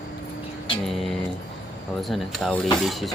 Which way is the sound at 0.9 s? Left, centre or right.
Centre.